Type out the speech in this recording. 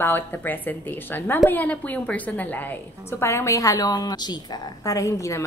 About the presentation. Mamaya na po yung personal life. So parang may halong chika para hindi naman